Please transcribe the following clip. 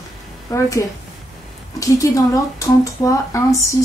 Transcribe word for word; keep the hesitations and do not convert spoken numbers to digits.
Ok. Cliquez dans l'ordre trente-trois, un, six.